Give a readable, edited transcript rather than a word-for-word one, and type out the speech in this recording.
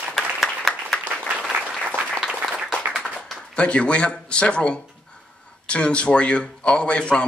Thank you. We have several tunes for you, all the way from